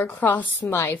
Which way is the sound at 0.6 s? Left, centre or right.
Left.